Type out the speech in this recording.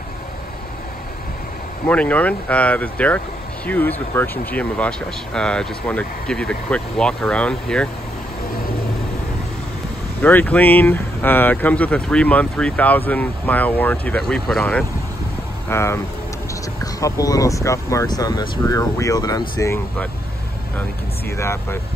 Morning, Norman. This is Derek Hughes with Bertram GM of Oshkosh. Just wanted to give you the quick walk around here. Very clean. Comes with a 3-month, 3,000 mile warranty that we put on it. Just a couple little scuff marks on this rear wheel that I'm seeing, but you can see that. But